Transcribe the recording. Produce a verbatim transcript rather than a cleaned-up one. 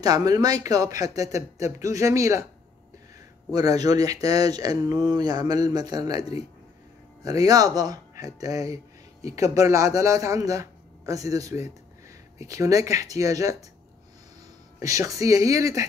تعمل مايك اب حتى تبدو جميلة، والرجل يحتاج أنه يعمل مثلا أدري رياضة حتى يكبر العضلات عنده، ainsi de suite. هناك احتياجات، الشخصية هي اللي.